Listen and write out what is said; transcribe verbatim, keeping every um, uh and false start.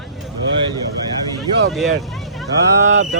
જોઈ લ્યો ભાઈ, આવી ગયો ગેટ. ધબ.